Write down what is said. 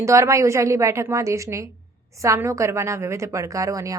ઇન્દોરમાં યોજાયેલી બેઠકમાં દેશને સામનો કરવાના વિવિધ પડકારો અને આ